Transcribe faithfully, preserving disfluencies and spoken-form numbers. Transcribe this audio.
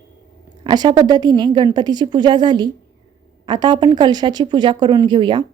अशा पद्धतीने गणपतीची पूजा झाली. आता आपण कलशाची पूजा करून घेऊया.